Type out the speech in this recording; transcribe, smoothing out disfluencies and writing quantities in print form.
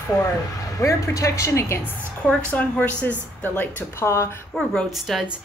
For wear protection against corks on horses that like to paw or road studs.